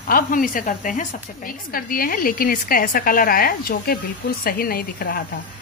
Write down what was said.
अब हम इसे करते हैं सबसे पहले मिक्स कर दिए हैं, लेकिन इसका ऐसा कलर आया जो कि बिल्कुल सही नहीं दिख रहा था।